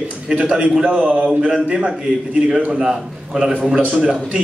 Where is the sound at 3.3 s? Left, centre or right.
Centre.